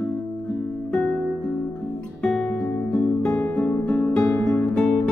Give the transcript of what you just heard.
(no speech)